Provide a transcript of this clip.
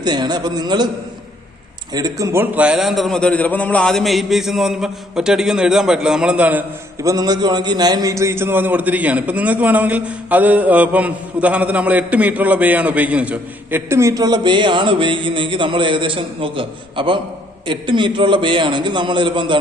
ആണ്. അപ്പം നിങ്ങൾ എടുക്കുമ്പോൾ trial and error method, ചിലപ്പോൾ നമ്മൾ ആദ്യമേ 8 ബേസ് എന്ന് പറഞ്ഞപ്പോൾ ഒറ്റയടിക്കൊന്നും എഴുതാൻ പറ്റില്ല. നമ്മളെന്താണ്, ഇപ്പം നിങ്ങൾക്ക് വേണമെങ്കിൽ 9 മീറ്റർ ഈച്ച് എന്ന് പറഞ്ഞ് കൊടുത്തിരിക്കുകയാണ്. ഇപ്പം നിങ്ങൾക്ക് വേണമെങ്കിൽ അത് ഇപ്പം ഉദാഹരണത്തിന് നമ്മൾ 8 മീറ്ററുള്ള ബേ ആണ് ഉപയോഗിക്കുന്നത് വെച്ചോ. 8 മീറ്ററുള്ള ബേ ആണ് ഉപയോഗിക്കുന്നതെങ്കിൽ നമ്മൾ ഏകദേശം നോക്കുക. അപ്പം 8 മീറ്ററുള്ള ബേ ആണെങ്കിൽ നമ്മൾ ചിലപ്പോൾ എന്താണ്